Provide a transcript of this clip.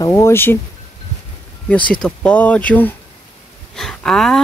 Hoje, meu citopódio. Ah,